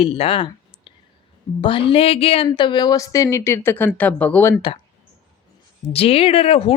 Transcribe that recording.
ಇಲ್ಲ. ಬಲೆಗೆ ಅಂತ ವ್ಯವಸ್ಥೆಯನ್ನಿಟ್ಟಿರ್ತಕ್ಕಂಥ ಭಗವಂತ ಜೇಡರ.